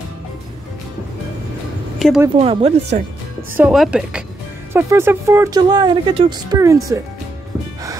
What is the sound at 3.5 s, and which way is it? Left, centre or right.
A woman's voice, centre.